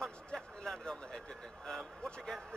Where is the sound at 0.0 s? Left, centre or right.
Centre.